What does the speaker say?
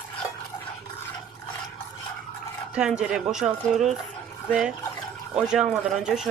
Tencereye boşaltıyoruz ve ocağa almadan önce.